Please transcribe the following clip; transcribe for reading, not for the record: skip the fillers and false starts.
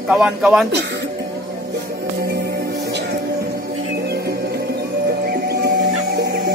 Kawan-kawanku.